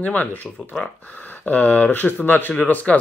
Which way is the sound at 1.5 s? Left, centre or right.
Left.